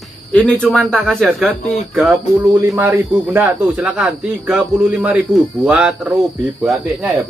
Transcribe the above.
Ini cuman tak kasih harga 35.000 Bunda. Tuh silakan 35.000 buat ruby batiknya ya.